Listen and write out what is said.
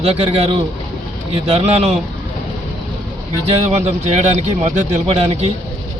సుధాకర్ గారు ఈ ధర్నాను విజయవంతం చేయడానికి మద్దతు తెలపడానికి.